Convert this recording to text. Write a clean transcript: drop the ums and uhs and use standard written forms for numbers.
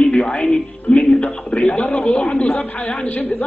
بيعاني من ذبحه صدريه. بيدرب وهو عنده ذبحه، يعني شبه.